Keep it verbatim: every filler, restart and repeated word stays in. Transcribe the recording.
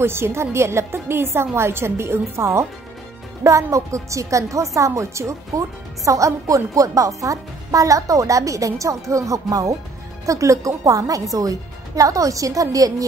Của Chiến Thần Điện lập tức đi ra ngoài chuẩn bị ứng phó. Đoan Mộc Cực chỉ cần thốt ra một chữ cút, sóng âm cuồn cuộn bạo phát, ba lão tổ đã bị đánh trọng thương hộc máu, thực lực cũng quá mạnh rồi. Lão tổ Chiến Thần Điện nhìn.